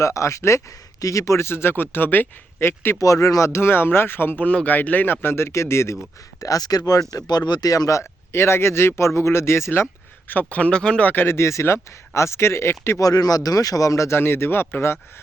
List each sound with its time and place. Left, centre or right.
0.0 s speech: left
1.5 s speech: left
3.0 s speech: left
4.4 s speech: left
6.4 s speech: left
8.3 s speech: left
10.2 s speech: left
11.1 s speech: left
13.0 s a man's voice: left
14.2 s speech: left